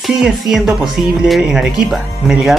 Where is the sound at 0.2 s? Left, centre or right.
Centre.